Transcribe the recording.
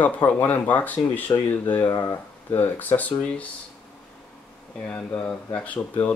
Part 1 unboxing, we show you the accessories and the actual build.